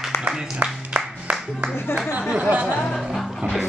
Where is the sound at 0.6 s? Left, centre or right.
Right.